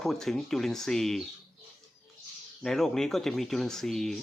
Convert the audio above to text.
พูดถึงจุลินทรีย์ ในโลกนี้ก็จะมีจุลินทรีย์